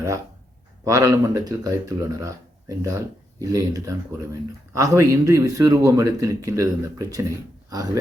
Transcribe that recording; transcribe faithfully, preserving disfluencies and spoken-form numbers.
பாராளுமன்றத்தில் கதைத்துள்ளனரா என்றால் இல்லை என்று தான் கூற வேண்டும். ஆகவே இன்று விஸ்வரூபம் எடுத்து நிற்கின்றது அந்த பிரச்சனை. ஆகவே.